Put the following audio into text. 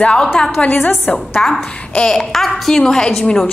Alta atualização, tá? Aqui no Redmi Note.